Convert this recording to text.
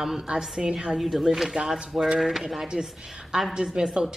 I've seen how you delivered God's word, and I've just been so